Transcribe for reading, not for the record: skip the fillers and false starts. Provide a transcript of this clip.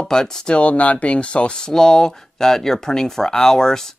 But still not being so slow that you're printing for hours.